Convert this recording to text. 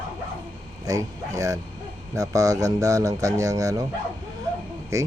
Okay, ayan. Napakaganda ng kanyang ano. Okay.